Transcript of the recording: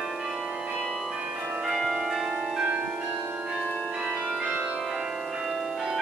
(no speech)